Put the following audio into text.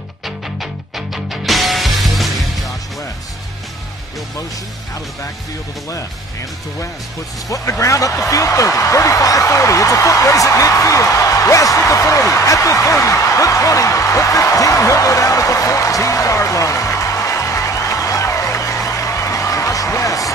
And Josh West. He'll motion out of the backfield to the left. Hand it to West. Puts his foot in the ground up the field 30, 35, 40. It's a foot race at midfield. West at the 40, at the 30, the 20, the 15. He'll go down at the 14-yard line. Josh West.